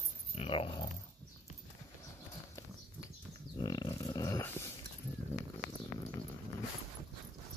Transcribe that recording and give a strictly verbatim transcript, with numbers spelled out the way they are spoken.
No.